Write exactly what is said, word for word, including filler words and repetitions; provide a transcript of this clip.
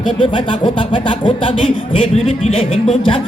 เกิดเป็นไฟตาโคตักไฟตาโคตานี้เทพนิมิตดีเลยแห่งเมืองช้าง